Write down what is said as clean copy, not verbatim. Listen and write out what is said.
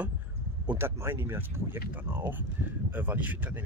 Und das meine ich mir als Projekt dann auch, weil ich finde das nämlich